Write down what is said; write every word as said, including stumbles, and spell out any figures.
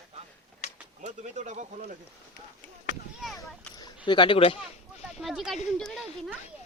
मग तुम्ही तो डबा खोला लगेच. तुझी काठी कुठे आहे? माझी काठी तुमच्याकडे होती ना?